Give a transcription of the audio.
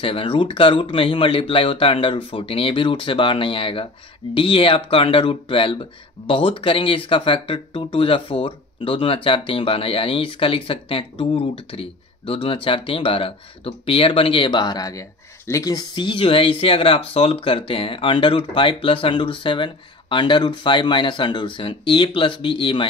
7, root का root में ही multiply होता है अंडर रूट 14, ये भी रूट से बाहर नहीं आएगा। डी है आपका अंडर रूट 12, बहुत करेंगे इसका फैक्टर 2 2 ज़ा 4, 2 दूना 4 3 12, यानी इसका लिख सकते हैं 2 रूट 3, 2 दूना 4 3 12, तो पेयर बन गया, ये बाहर आ गया। लेकिन सी जो है इसे अगर आप सॉल्व करते हैं under root 5 plus under root 7, under root 5 minus under root 7, a plus b a।